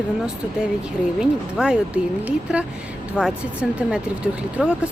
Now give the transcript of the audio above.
99 гривень, 2,1 літра, 20 см, 3-літрова.